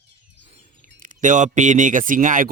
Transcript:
แต่ว่าปีนี้ก็สิง่าย